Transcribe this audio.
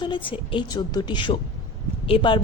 চলেছে এই 14টি শো। এবার।